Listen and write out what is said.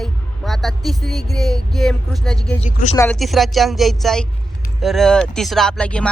मग आता तिसरी गेम कृष्णाची घ्यायची, कृष्णाला तिसरा चान्स द्यायचा आहे. तर तिसरा आपला गेम.